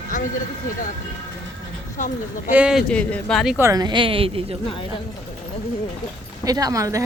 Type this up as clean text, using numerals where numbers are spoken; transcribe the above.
আমি যেটা দিচ্ছি এটা সামনে। এই যে বাড়ি করে না, এই যে জমি। না, এটা এটা আমার দেখা।